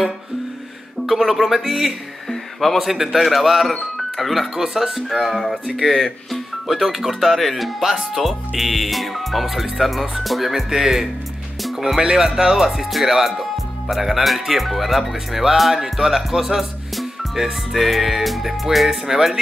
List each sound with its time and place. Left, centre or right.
1.0 s speech: centre